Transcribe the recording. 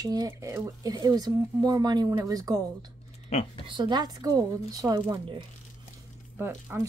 It was more money when it was gold. Oh. So that's gold, so I wonder. But I'm